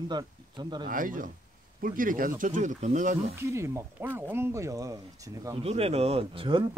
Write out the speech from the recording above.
전달해 아니죠. 불길이 계속 저쪽에도 건너가죠. 불길이 막 올라오는 거야. 지나가면서. 구두래는 전.